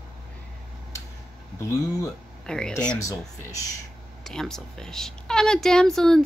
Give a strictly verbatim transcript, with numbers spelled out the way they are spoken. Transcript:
Blue There he is. Damselfish. Damselfish. I'm a damsel in